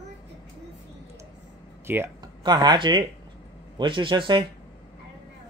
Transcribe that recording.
Chị có hả chị? What you just say?